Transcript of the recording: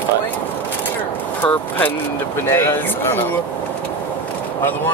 Perpend bananas. Hey, you are the one.